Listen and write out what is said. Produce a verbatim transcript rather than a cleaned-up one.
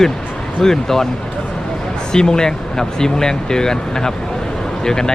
มื่นตอน สี่โมงแลงนะครับสี่โมงแลงเจอกันนะครับ เจอกันได้.